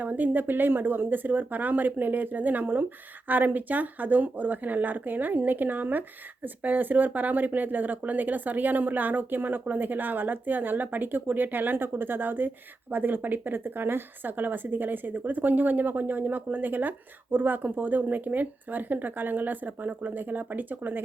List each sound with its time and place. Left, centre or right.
0.0 s speech: right